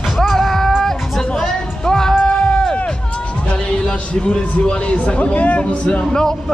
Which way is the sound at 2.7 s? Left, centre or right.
Left.